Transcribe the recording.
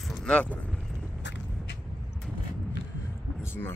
From nothing. This is my